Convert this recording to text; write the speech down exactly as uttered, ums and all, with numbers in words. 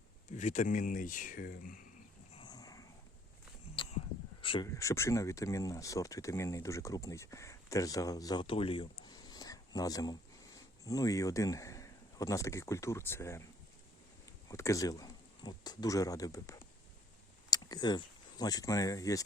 Вітамінний, е, шипшина вітамінна, сорт вітамінний, дуже крупний, теж заготовлюю на зиму. Ну і один, одна з таких культур — це от кизил. От дуже радив би б. Значить, в мене є.